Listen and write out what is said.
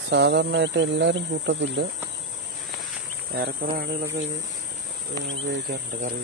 സാധാരണയായിട്ട് എല്ലാവരും കൂട്ടത്തില്ല, ഏറെക്കുറെ ആളുകളൊക്കെ ഇത് ഉപയോഗിക്കാറുണ്ട് കറി.